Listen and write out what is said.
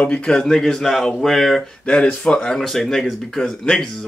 Because niggas not aware that it's fuck. I'm gonna say niggas because niggas is